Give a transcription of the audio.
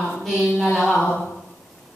Del alabado.